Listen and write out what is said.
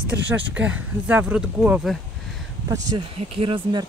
Troszeczkę zawrót głowy. Patrzcie, jaki rozmiar.